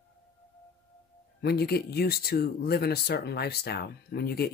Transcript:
When you get used to living a certain lifestyle, when you get